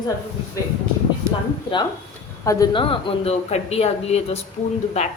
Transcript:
ಆದರೂ ಬಿಡಬೇಕು. ಬಿಟ್ಟಿದ ನಂತರ ಅದನ್ನು ಒಂದು ಕಡ್ಡಿ ಆಗಲಿ ಅಥವಾ ಸ್ಪೂನ್ದು ಬ್ಯಾಕ್.